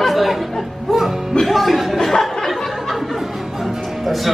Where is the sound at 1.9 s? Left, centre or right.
Centre.